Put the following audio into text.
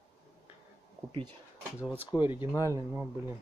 Купить заводской, оригинальный, но, блин.